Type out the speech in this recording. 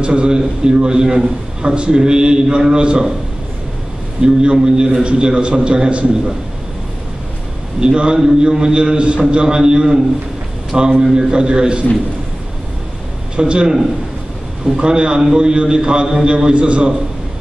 걸쳐서 이루어지는 학술회의의 일환으로서 6.25 문제를 주제로 설정했습니다. 이러한 6.25 문제를 설정한 이유는 다음에 몇 가지가 있습니다. 첫째는 북한의 안보 위협이 가중되고 있어서